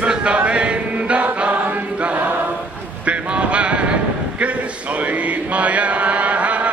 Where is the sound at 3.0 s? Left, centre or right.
Right.